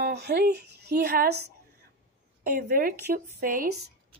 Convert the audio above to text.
He has a very cute face.